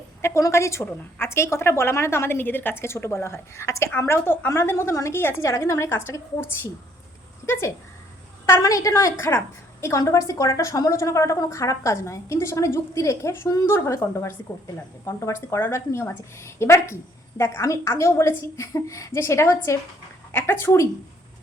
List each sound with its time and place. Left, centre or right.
0.2 s a sound: left
0.4 s a woman's voice: left
7.4 s speech: left
8.6 s a woman's voice: left
10.0 s a woman's voice: left
20.3 s a woman's voice: left